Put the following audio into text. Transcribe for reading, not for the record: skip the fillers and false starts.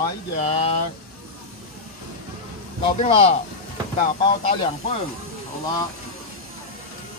一点，搞定了，打包打两份，好了。